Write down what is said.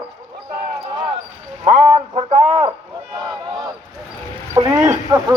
مان سرکار، پولیس۔